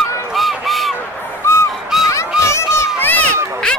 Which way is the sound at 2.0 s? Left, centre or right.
Left.